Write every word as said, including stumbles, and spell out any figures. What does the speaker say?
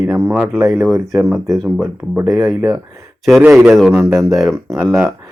നമ്മളെ നാട്ടിലെ അയില പൊരിച്ച് പറഞ്ഞാൽ അത്യാവശ്യം വലിപ്പം. ഇവിടെ അയില ചെറിയ അയില തോന്നുന്നുണ്ട്. എന്തായാലും നല്ല.